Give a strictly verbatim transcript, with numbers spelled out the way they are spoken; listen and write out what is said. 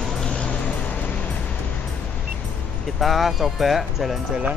Kita coba jalan-jalan.